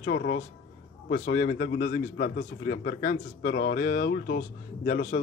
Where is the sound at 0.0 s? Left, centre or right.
Left.